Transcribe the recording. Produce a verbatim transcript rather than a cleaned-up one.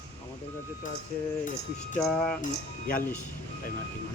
আমাদের কাছে তো আছে একুশটা বিয়াল্লিশ টাইম আর কি, মানে।